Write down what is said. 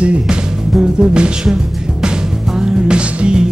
Birth of a truck, iron and steel.